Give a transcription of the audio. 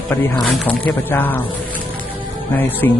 ปาฏิหาริย์ของเทพเจ้า ในสิ่ง